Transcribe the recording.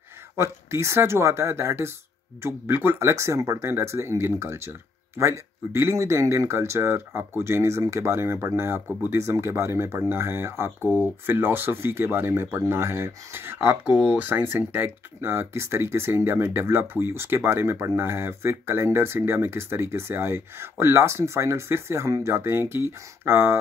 और तीसरा जो आता है that is जो बिल्कुल अलग से हम पढ़ते हैं, that is Indian culture. While dealing with the Indian culture, आपको जैनिज़्म के बारे में पढ़ना है, आपको बुद्धिज़्म के बारे में पढ़ना है, आपको फ़िलासफ़ी के बारे में पढ़ना है, आपको science and take किस तरीके से इंडिया में डेवलप हुई उसके बारे में पढ़ना है, फिर कैलेंडर्स इंडिया में किस तरीके से आए, और last and final फिर से हम जाते हैं कि